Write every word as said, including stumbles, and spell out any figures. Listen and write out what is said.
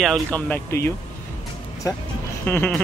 I will come back to you.